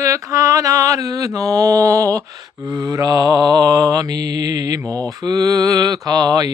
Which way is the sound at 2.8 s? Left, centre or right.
Right.